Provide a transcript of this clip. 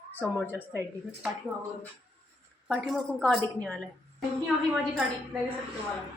समोरच्या साईडने, पाठीमागून पाठीमागून का दिखणे आलाय. ही आहे माझी साडी, नाही दिसत तुम्हाला.